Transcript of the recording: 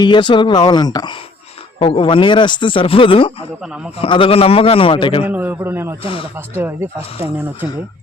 Years వరకు రావాలంట. ఒక 1 year వస్తే సరిపోదు. అదొక నమ్మకం. అదొక నమ్మకం అనమాట ఇక్కడ. ఇప్పుడు నేను వచ్చాను కదా ఫస్ట్, ఇది ఫస్ట్ టైం నేను వచ్చింది.